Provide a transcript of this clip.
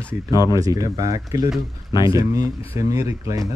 Normal seat. പിന്നെ ബാക്കിലൊരു 90. Semi recliner.